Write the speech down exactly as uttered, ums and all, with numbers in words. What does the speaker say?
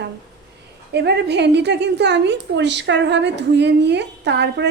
এবারে ভেন্ডিটা কিন্তু আমি পরিষ্কারভাবে ধুয়ে নিয়ে তারপরে।